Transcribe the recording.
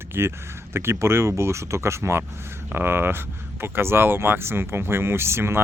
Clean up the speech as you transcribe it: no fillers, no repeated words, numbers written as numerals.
Такі пориви були, що то кошмар. Показало максимум, по-моєму, 17.